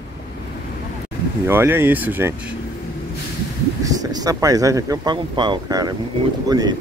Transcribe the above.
E olha isso, gente. Essa paisagem aqui eu pago um pau, cara. É muito bonito.